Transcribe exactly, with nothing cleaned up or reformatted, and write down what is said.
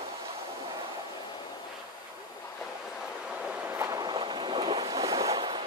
(no speech)